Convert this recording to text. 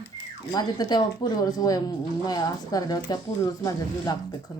माझे तर त्या पूर्वीवरच वय असं करल्यावर त्या पूर्वीवरच माझा जीव लागतो खरं.